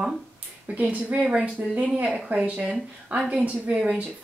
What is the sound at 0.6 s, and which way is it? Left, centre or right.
A woman's voice, right.